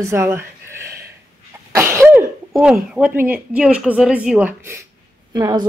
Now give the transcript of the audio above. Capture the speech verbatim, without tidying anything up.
Зала. Ой, вот меня девушка заразила на.